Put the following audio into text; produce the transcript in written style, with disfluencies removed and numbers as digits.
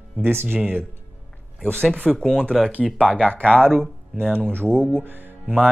desse dinheiro. Eu sempre fui contra aqui pagar caro, né, num jogo, mas